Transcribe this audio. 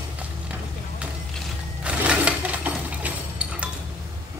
Nicht genau.